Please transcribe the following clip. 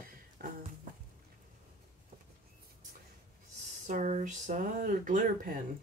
Sarsa glitter pen.